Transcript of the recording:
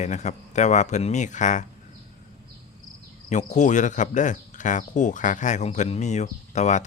นะครับ แต่ว่าเพิ่นมีค่ายกคู่อยู่นะครับเด้อค่าคู่ค่าค่ายของเพิ่นมีอยู่แต่ว่า